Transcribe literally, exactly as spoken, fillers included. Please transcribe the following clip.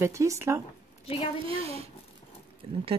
Baptiste, là. J'ai gardé le mien, moi. Donc là,